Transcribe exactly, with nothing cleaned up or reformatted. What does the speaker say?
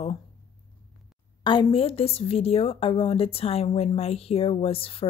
I made this video around the time when my hair was first.